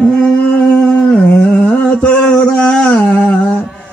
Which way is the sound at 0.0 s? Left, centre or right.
Centre.